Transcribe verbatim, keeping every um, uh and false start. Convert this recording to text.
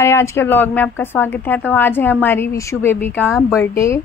हमारे आज के व्लॉग में आपका स्वागत है। तो आज है हमारी विशु बेबी का बर्थडे।